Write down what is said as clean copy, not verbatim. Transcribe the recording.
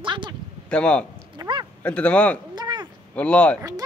تمام. انت تمام؟ والله.